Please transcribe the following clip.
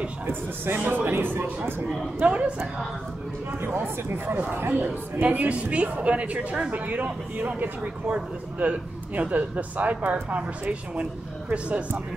It's the same as any city council meeting. No, it isn't. You all sit in front of cameras. And you speak when it's your turn, but you don't get to record the sidebar conversation when Chris says something.